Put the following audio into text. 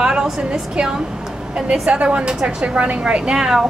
Bottles in this kiln, and this other one that's actually running right now.